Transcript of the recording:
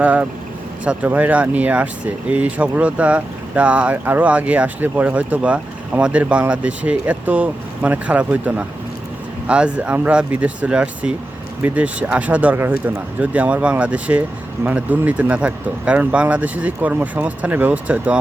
ছাত্র ভাইরা নিয়ে আসছে, এই সফলতাটা আরও আগে আসলে পরে হয়তো বা আমাদের বাংলাদেশে এত মানে খারাপ হইতো না। আজ আমরা বিদেশ চলে আসছি, বিদেশ আসা দরকার হইতো না যদি আমার বাংলাদেশে মানে দুর্নীতি না থাকতো। কারণ বাংলাদেশে যে কর্মসংস্থানের ব্যবস্থা হতো।